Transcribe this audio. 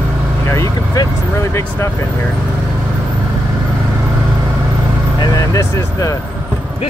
You know, you can fit some really big stuff in here. And then this is the